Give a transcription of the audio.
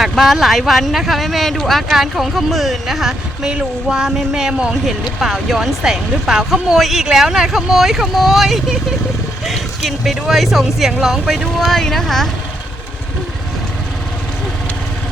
จากบ้านหลายวันนะคะแม่ๆดูอาการของขมื่นนะคะ ไม่รู้ว่าแม่ๆมองเห็นหรือเปล่าย้อนแสงหรือเปล่าขโมยอีกแล้วนะขโมยขโมย กินไปด้วยส่งเสียงร้องไปด้วยนะคะ